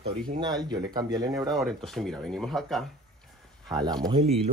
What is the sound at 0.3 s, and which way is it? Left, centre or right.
Speech, centre.